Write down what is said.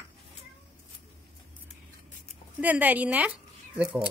ഇതെന്താ അരിയുന്നേ? ഇത്.